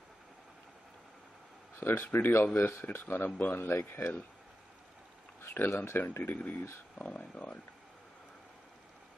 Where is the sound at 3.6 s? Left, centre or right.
Left.